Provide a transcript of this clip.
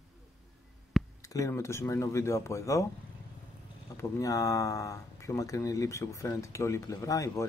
Κλείνουμε το σημερινό βίντεο από εδώ, από μια πιο μακρινή λήψη που φαίνεται και όλη η πλευρά, η βόρεια.